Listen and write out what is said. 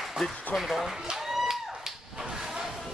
Did you turn it on?